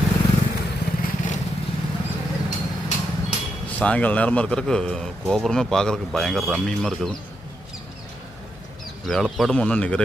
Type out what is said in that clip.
சாயங்காலம் நேரமாக இருக்கிறதுக்கு கோபுரமே பார்க்குறதுக்கு பயங்கர ரம்மியமாக இருக்குது. வேலைப்பாடும் ஒன்றும் நிகரே.